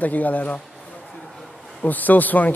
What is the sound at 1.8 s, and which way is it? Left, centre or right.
Speech, left.